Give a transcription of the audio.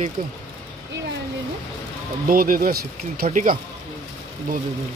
एक दो दे दो ऐसे, 30 का दो दे दो।